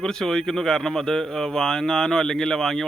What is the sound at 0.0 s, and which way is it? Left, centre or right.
Speech, centre.